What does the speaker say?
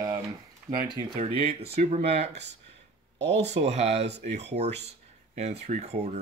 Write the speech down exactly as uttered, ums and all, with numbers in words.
Um, nineteen thirty-eight, the Supermax, also has a horse and three quarter.